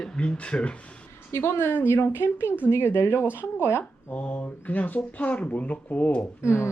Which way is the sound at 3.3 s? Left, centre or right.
Right.